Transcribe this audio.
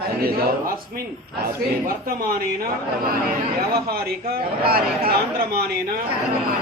అస్మిన్ వర్తమానేన వ్యవహారిక చాంద్రమానేన.